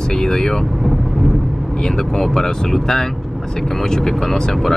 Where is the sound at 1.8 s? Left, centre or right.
Centre.